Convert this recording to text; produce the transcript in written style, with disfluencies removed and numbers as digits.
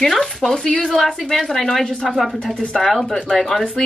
You're not supposed to use elastic bands, and I know I just talked about protective style, but like honestly,